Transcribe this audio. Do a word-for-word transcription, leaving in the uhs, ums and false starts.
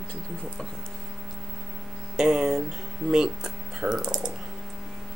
Two, three, four, okay. And Mink Pearl.